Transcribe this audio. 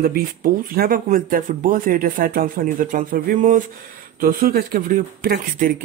The B sports. यहाँ पे आपको मिलता है फुटबॉल से related side transfer news और ट्रांसफर रूमर्स। तो शुरू करते हैं वीडियो बिना किसी देरी के।